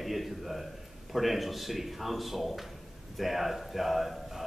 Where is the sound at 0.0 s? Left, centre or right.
Centre.